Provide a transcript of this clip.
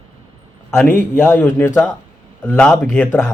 आणि या योजनेचा लाभ घेत राहा.